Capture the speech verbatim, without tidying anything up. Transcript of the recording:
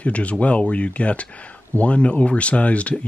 As well, where you get one oversized.